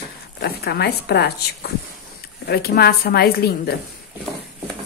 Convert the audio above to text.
Pra ficar mais prático. Olha que massa mais linda.